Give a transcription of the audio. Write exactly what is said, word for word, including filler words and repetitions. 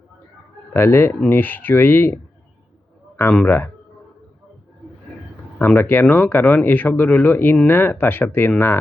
তাহলে নিশ্চয়ই আমরা। আমরা কেন? কারণ এই শব্দ রইল ইন্না, তার সাথে না।